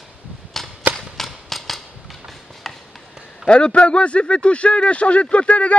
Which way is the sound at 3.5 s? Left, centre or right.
Left.